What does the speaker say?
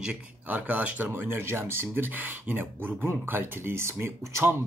Arkadaşlarıma önereceğim isimdir. Yine grubun kaliteli ismi Uçan.